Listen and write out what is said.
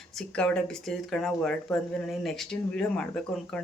ಸಿಕ್ಕಾಪಟ್ಟೆ ಬಿಸಿಲಿದ್ದ ಕಾರಣ ಹೊರಟು ಬಂದ್ವಿ. ನನಗೆ ನೆಕ್ಸ್ಟ್ ಇನ್ನು ವೀಡಿಯೋ ಮಾಡಬೇಕು ಅಂದ್ಕೊಂಡು.